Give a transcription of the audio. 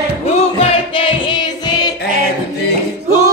Whose birthday is it? Anthony. Who?